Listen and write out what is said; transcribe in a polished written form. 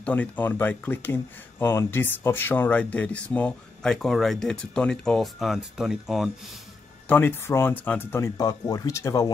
Turn it on by clicking on this option right there, the small icon right there, to turn it off and to turn it on, turn it front and to turn it backward, whichever one.